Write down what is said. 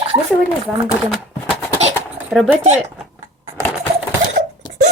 Ми сьогодні з вами будемо робити.